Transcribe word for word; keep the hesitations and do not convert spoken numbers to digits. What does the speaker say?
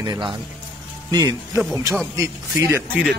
ในร้าน นี่แล้วผมชอบนี่ทีเด็ดทีเด็ด